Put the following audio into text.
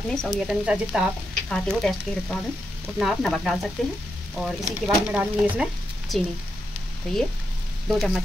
अपनी सहूलियत अनुसार जितना आप खाते हो टेस्ट के अकॉर्डिंग उतना आप नमक डाल सकते हैं। और इसी के बाद मैं डालूंगी इसमें चीनी, तो ये 2 चम्मच।